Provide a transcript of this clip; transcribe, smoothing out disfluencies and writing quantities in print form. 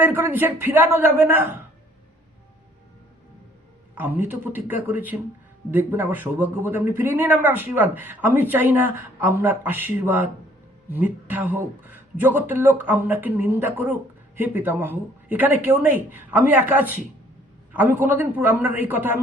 বের করে দিয়েছেন, ফিরানো যাবে না। আপনি তো প্রতিজ্ঞা করেছেন, দেখবেন আবার সৌভাগ্যবতী আপনি ফিরিয়ে নিন আপনার আশীর্বাদ। আমি চাই না আপনার আশীর্বাদ মিথ্যা হোক, জগতের লোক আপনাকে নিন্দা করুক। হে পিতামহ, এখানে কেউ নেই, আমি একা আছি। আমি কোনোদিন আপনার এই কথা আমি